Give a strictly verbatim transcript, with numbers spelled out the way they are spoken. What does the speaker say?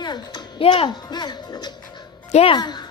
Yeah. Yeah.